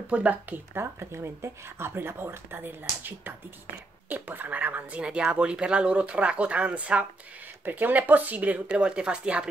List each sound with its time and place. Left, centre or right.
0.1 s speech: right
0.7 s speech: right
5.0 s speech: centre